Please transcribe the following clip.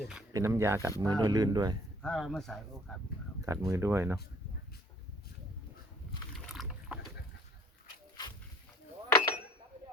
เป็นน้ำยากัดมือด้วยลื่นด้วย ถ้าเราไม่ใส่ก็กัดมือเรา กัดมือด้วยเนาะ